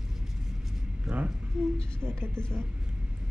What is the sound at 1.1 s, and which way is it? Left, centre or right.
Speech, right.